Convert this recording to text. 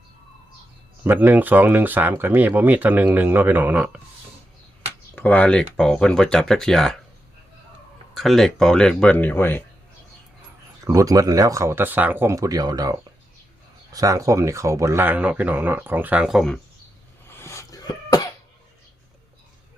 บัด12 13ก็มีบ่มีแต่11เนาะพี่น้องเนาะ เพราะว่าเลขเป่าเพิ่นบ่จับจักเที่ย คันเลขเป่าเลขเบิ้ลนี่ห้วย หลุดหมดแล้วเขาแต่สร้างคมผู้เดียวแล้ว สร้างคมนี่เขาบนล่างเนาะพี่น้องเนาะของสร้างคม